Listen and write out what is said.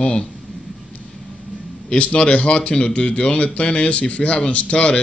It's not a hard thing to do. The only thing is, if you haven't started,